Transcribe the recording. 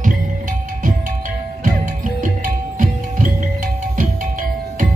(no speech)